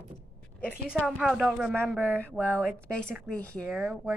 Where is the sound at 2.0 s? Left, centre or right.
Centre.